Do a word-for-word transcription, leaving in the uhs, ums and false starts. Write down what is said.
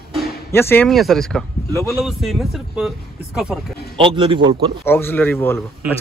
ये सेम ही है सर इसका? Level level same है, सिर्फ इसका फर्क है ऑक्सिलरी वॉल्व को ना। Auxiliary valve. अच्छा।